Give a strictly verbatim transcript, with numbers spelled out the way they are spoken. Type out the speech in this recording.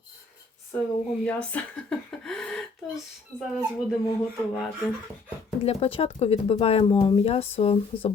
сирого м'яса. Тож зараз будемо готувати. Для початку відбиваємо м'ясо з.